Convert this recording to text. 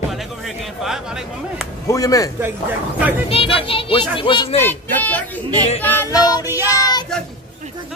I like over here game 5. I like my man. Who your man? What's his name? Nickelodeon.